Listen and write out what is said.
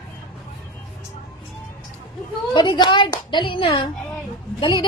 Bodyguard, dali na. Dali.